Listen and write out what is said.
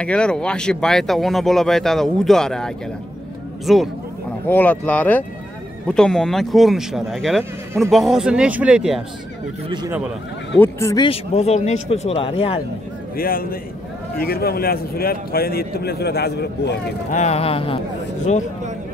Akalar, vashi bayta, ona bola baytali udari akalar. Zo'r. Mana holatlari, bu tomondan ko'rinishlari akalar. Buni bahosini nechi pul aytyapsiz? 35 ina bola. 35, bozor nechi pul so'radi realni? Realni 20 million so'rayapti, toyini 7 million so'radi hozir bir bu aka. Ha. Zo'r.